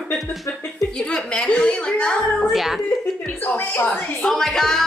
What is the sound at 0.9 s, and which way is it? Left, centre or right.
A woman's voice, centre.